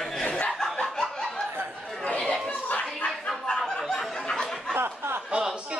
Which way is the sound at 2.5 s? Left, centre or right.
Left.